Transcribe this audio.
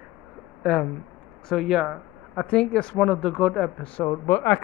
So yeah, I think it's one of the good episode, but I